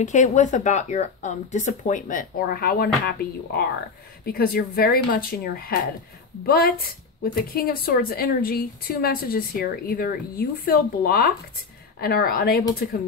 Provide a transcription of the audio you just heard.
With about your disappointment or how unhappy you are, because you're very much in your head. But with the King of Swords energy, two messages here. Either you feel blocked and are unable to